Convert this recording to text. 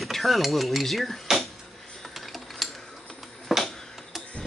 It turn a little easier.